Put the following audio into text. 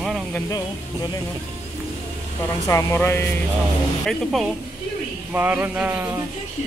Ano, ang ganda oh. Galing oh. Parang samurai. Ay, ito pa oh. Maroon na.